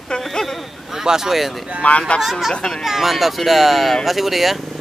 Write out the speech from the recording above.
Ini busway nanti. Mantap sudah nih. Mantap sudah. Makasih Budi ya.